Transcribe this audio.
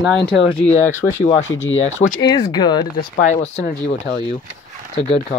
Ninetales GX, Wishiwashi GX, which is good, despite what Synergy will tell you. It's a good card.